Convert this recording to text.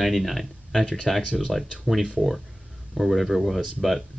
After tax, it was like 24 or whatever it was. But